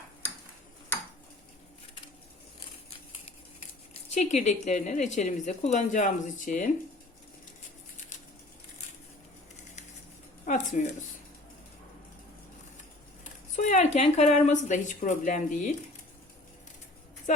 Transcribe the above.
Çekirdeklerini reçelimizde kullanacağımız için atmıyoruz. Soyarken kararması da hiç problem değil.